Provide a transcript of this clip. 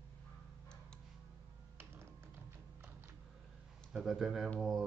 Acá tenemos